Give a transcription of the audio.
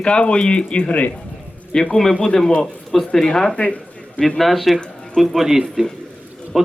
Цікавої ігри, яку ми будемо спостерігати від наших футболістів.